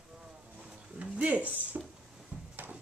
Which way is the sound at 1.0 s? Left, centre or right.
Right.